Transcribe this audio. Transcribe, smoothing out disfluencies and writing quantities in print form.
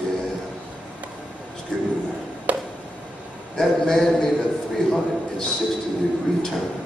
Yeah. Excuse me. That man made a 360-degree turn.